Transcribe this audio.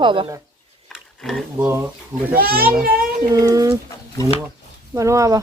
พอบ่ บ่แซ่บนะ บ่นัว บ่นัวบ่